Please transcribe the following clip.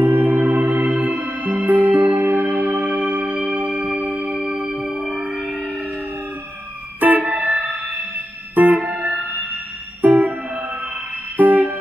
(no speech)